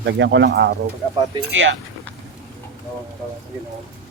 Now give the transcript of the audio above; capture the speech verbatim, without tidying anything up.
Lagyan ko lang arrow. Pag-apating. Yeah. Sige na.